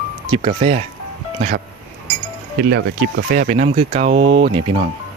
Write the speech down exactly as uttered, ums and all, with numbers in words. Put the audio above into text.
จิบกาแฟนะครับ เฮ็ดแล้วก็จิบกาแฟไปนำคือเก่าเนี่ยพี่น้อง